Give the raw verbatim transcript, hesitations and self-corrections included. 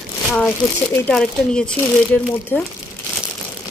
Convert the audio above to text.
আর হচ্ছে এইটা আরেকটা নিয়েছি রেডের মধ্যে।